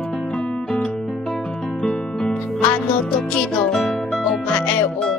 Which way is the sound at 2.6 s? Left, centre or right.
Left.